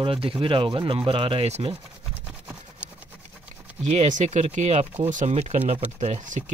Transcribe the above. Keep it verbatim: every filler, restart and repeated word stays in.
थोड़ा दिख भी रहा होगा, नंबर आ रहा है इसमें। ये ऐसे करके आपको सबमिट करना पड़ता है। सिक्किम।